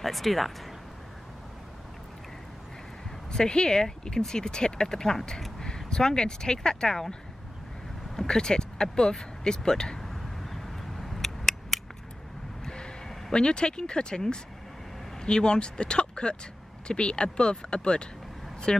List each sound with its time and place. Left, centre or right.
0.0 s speech: centre
3.3 s speech: left
8.2 s speech: centre
9.9 s a sound: centre
12.6 s a sound: left
13.3 s speech: left